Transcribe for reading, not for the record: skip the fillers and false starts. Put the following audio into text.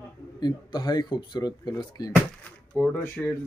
इंतहाई खूबसूरत colour scheme, powder shade.